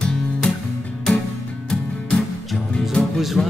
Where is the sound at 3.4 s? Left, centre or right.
Centre.